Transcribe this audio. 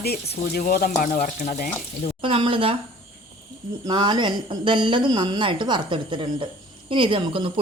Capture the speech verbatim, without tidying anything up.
ഇത് സൂചി ഗോതമ്പാണ് വറുക്കണത് ഇത്. അപ്പോൾ നമ്മളിതാ നാലും ഇതെല്ലതും നന്നായിട്ട് വറുത്തെടുത്തിട്ടുണ്ട്. ഇനി ഇത് നമുക്കൊന്ന്.